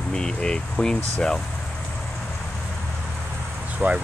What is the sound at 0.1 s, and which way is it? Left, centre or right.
Speech, centre.